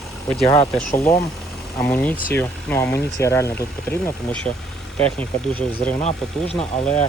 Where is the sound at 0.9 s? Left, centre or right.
Centre.